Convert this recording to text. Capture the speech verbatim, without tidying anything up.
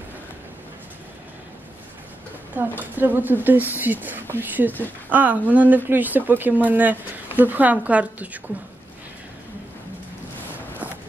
Так, треба тут десь світло включити. А, воно не включиться, поки ми не запхаємо карточку.